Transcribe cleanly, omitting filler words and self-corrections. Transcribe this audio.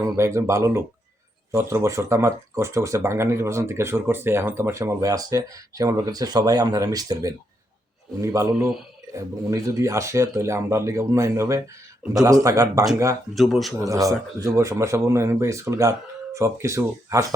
শ্যামল ভাই একজন ভালো লোক, 17 বছর তামার কষ্ট করছে, বাঙ্গা নির্বাচন থেকে শুরু করছে, এখন তোমার শ্যামল ভাই আসছে। শ্যামল ভাই কাছে সবাই আপনারা মিশতে পারবেন। উনি ভালো লোক এবং উনি যদি আসে তাহলে আমরা লিগে উন্নয়ন হবে, রাস্তাঘাট ভাঙ্গা, যুব সমাজের চাকরি, যুব সমাজ সব উন্নয়ন হবে, স্কুল ঘাট সব কিছু হাসপাতাল।